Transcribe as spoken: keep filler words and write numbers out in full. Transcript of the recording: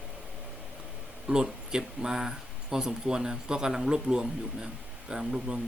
โหลดเก็บมาพอสมควรนะ ก็กำลังรวบรวมอยู่นะกำลังรวบรวม